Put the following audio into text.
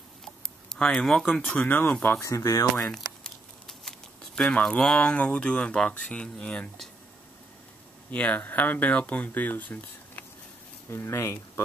Hi, and welcome to another unboxing video, and it's been my long overdue unboxing, and yeah, haven't been uploading videos since in May, but.